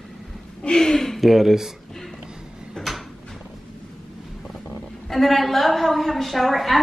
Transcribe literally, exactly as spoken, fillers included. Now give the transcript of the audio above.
Yeah, it is. And then I love how we have a shower and